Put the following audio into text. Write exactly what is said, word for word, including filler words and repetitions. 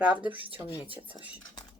Naprawdę przyciągniecie coś.